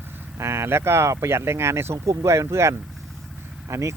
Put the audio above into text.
แล้วก็ประหยัดแรงงานในทรงพุ่มด้วยเพื่อนๆอันนี้